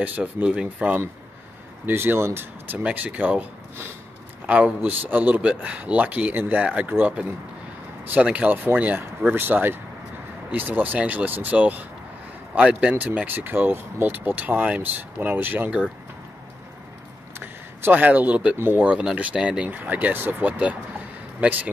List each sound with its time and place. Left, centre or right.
0.0 s speech: centre
1.9 s speech: right
2.8 s speech: right
4.5 s speech: right
17.4 s speech: right
18.6 s speech: right
18.9 s speech: centre
19.6 s speech: right